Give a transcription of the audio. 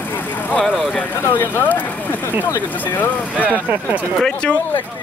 Oh, hello again. Hello again, sir. Jolly good to see you. Yeah. Great you.